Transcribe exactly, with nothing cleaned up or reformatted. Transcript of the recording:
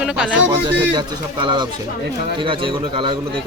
পাঁচশো পঞ্চাশের যাচ্ছে সব কালার অপশন, ঠিক আছে? এগুলো কালারগুলো দেখে।